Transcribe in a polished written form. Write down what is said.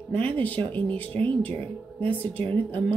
Neither shall any stranger that sojourneth among